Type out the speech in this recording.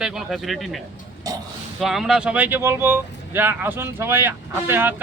কোনো ফ্যাসিলিটি নেই। তো আমরা সবাইকে বলবো যে আসুন সবাই হাতে হাত।